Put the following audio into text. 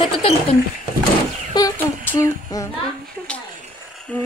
Dun, dun, dun.